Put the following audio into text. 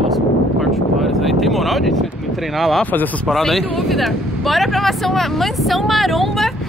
Particulares aí. Tem moral de treinar lá, fazer essas paradas aí? Sem dúvida. Bora pra Mansão Maromba.